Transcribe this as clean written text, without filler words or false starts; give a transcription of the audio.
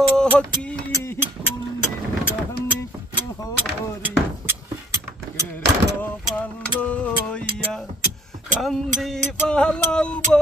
কি কোন দিন জানি মরি কপাল লইয়া কান্দি পালাও।